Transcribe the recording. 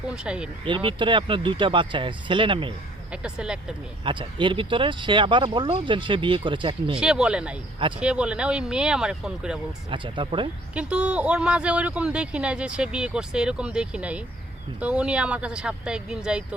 কোন শাহিন? এর ভিতরে আপনার দুইটা বাচ্চা, ছেলে না মেয়ে? একটা ছেলে একটা মেয়ে। আচ্ছা, এর ভিতরে সে আবার বললো যে সে বিয়ে করেছে এক মেয়ে। সে বলে নাই। আচ্ছা। সে বলে না, ওই মেয়ে আমার ফোন করে বলছে। আচ্ছা, তারপরে? কিন্তু ওর মাঝে ওইরকম দেখি নাই যে সে বিয়ে করছে, এরকম দেখি নাই। তো উনি আমার কাছে সপ্তাহে একদিন যাইতো।